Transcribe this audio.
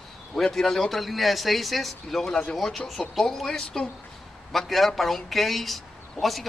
Voy a tirarle otra línea de 6 y luego las de 8. So, todo esto va a quedar para un case o básicamente.